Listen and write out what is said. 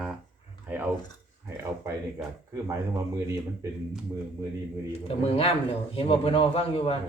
ให้เอาไปนี่ก็คือหมายถึงว่ามื้อนี้มันเป็นมื้อนี้มื้อดี ก็มืองามแล้วเห็นว่าเพิ่นเอามาฟังอยู่ว่า